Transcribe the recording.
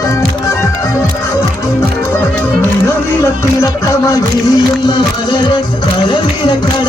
നിലവിളത്തിളക്കമായി വിരിയുന്ന മലരെ കരവിര.